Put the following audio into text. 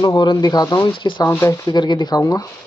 Horn दिखाता हूँ, इसके साउंड टेस्ट भी करके दिखाऊंगा।